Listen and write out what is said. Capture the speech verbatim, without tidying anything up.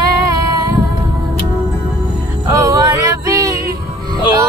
I wanna be.